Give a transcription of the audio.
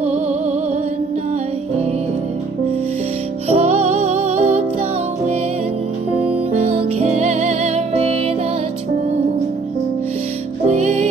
Not hear. Hope the wind will carry the tune. We